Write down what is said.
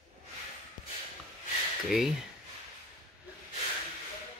Okay.